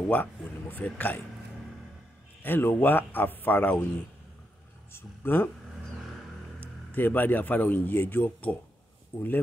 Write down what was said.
Wá òun ni mo fẹ́ kà ẹ́. Ẹ lọ wá afárá oyin, ṣùgbọ́n tẹ́ ẹ bá rí afárá oyin yìí, ẹjọ́ pọ̀ òun lẹ́.